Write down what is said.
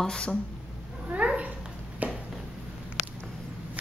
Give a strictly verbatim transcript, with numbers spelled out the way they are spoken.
Awesome.